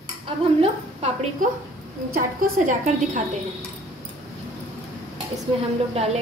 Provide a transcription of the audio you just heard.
अब हम लोग पापड़ी को, चाट को सजाकर दिखाते हैं। इसमें हम लोग डालेंगे।